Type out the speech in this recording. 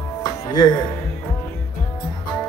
Yeah.